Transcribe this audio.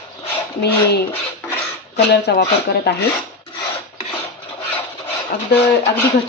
मी कलरचा वापर करत आहे. अगदी अगदी घट्ट.